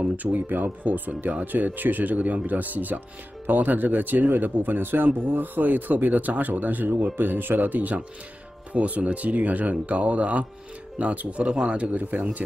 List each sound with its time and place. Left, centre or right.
0.2 s a man's voice: right
12.0 s speech: right